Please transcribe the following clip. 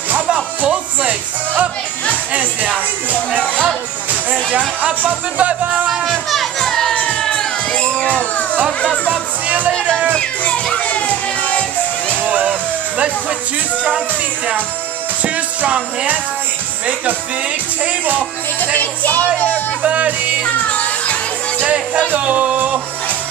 How about both legs? Up and down and up and down, up, up and bye-bye. Whoa. Up, up, up, see you later. Whoa. Let's put two strong feet down, two strong hands. Make a big table. Say hi, everybody. Say hello.